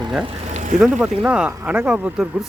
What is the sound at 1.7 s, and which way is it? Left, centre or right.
Speech, centre.